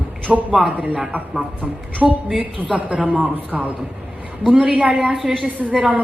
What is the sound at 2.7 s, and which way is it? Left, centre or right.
Speech, right.